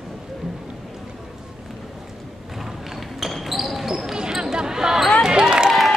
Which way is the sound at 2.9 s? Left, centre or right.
Centre.